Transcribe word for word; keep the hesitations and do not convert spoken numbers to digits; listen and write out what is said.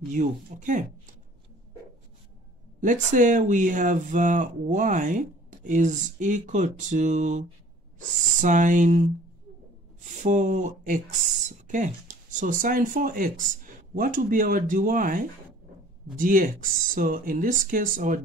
U. Okay, let's say we have uh, y is equal to sine four x. Okay, so sine four x, what will be our dy dx? So in this case, our